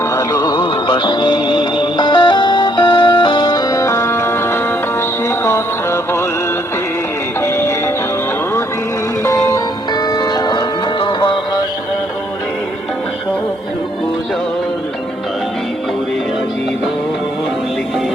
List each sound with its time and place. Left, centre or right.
0.1 s music: left
0.5 s music: left
7.4 s music: left
9.9 s music: left